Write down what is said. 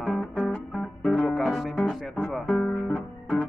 Trocar 100% sua.